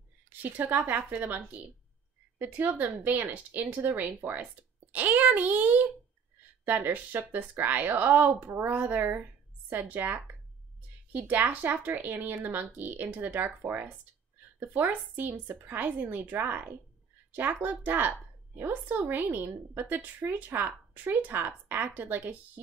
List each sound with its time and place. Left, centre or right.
0.3 s a woman's voice: right